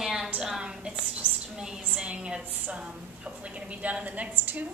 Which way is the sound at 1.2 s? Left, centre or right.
Left.